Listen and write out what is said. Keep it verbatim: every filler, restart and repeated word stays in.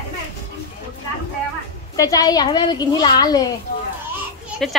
แต่ใจอยากให้แม่ไปกินที่ร้านเลย แต่ใจ